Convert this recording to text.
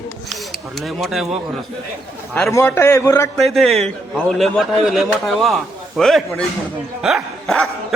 अरे लय मोठा आहे वा खरंच. अरे मोठा आहे, गुर राखताय ते. अहो लय मोठा आहे, लय मोठा आहे वा. होय? हा? हा?